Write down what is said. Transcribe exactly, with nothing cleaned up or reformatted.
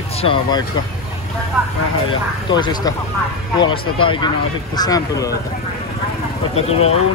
Pizzaa vaikka vähän ja toisesta puolesta taikinaa sitten sämpylöitä. Että tulee.